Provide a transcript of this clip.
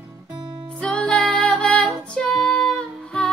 So love a try.